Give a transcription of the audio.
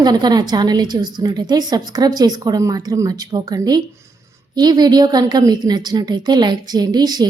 కనుక నా ఛానల్ని చూస్తున్నట్టయితే సబ్స్క్రైబ్ చేసుకోవడం మాత్రం మర్చిపోకండి. ఈ వీడియో కనుక మీకు నచ్చినట్టయితే లైక్ చేయండి, షేర్.